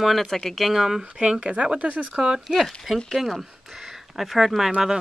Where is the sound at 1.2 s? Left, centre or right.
Right.